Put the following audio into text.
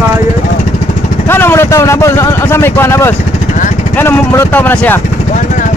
Kano mulutaw na, boss? Unsa may kuan na, boss? Ha? Kano mulutaw man na siya? Kuan man na.